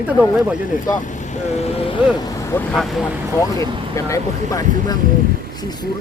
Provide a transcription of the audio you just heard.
ตะดงเลยบ่อยู่นี่ ถูกต้อง เออ คนหักมวนของเล่นแบบไหนบ่คือบ้านคือเมืองหมู่ซีซู